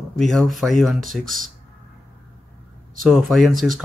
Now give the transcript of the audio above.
We have 5 and 6. So 5 and 6.